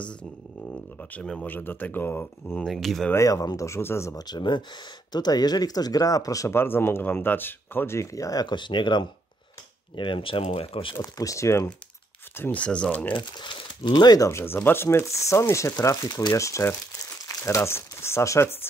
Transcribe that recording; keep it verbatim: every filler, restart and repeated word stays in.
Zobaczymy, może do tego giveawaya Wam dorzucę, zobaczymy. Tutaj, jeżeli ktoś gra, proszę bardzo, mogę Wam dać kodzik. Ja jakoś nie gram. Nie wiem czemu, jakoś odpuściłem w tym sezonie. No i dobrze, zobaczmy, co mi się trafi tu jeszcze teraz w saszetce.